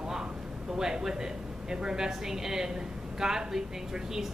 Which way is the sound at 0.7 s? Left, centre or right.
Centre.